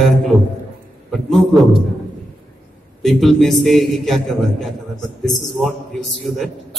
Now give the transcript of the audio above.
Globe. But no problem. People may say, ये क्या कर रहा है, क्या कर रहा है, but this is what gives you that.